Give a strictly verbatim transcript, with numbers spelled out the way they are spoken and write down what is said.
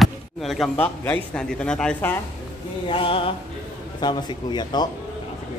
Welcome back guys, nandito na tayo sa IKEA. Kasama si Kuya To. Si Kuya.